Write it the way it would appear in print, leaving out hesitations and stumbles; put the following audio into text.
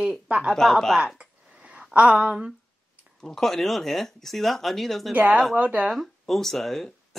Battle back. I'm cottoning on here. You see that? I knew there was no battle back. Well done. Also,